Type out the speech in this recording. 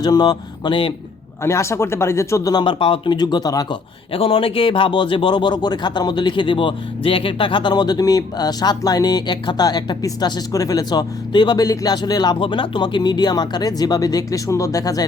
জন্য মানে আমি আশা করতে পারি যে 14 নাম্বার পাওয়ার তুমি যোগ্যতা রাখো। এখন অনেকেই ভাবো যে বড় বড় করে খাতার মধ্যে লিখে দেবো, যে এক একটা খাতার মধ্যে তুমি 7 লাইনে এক খাতা একটা পৃষ্ঠা শেষ করে ফেলেছ। তো এইভাবে লিখলে আসলে লাভ হবে না। তোমাকে মিডিয়াম আকারে যেভাবে দেখলে সুন্দর দেখা যায়।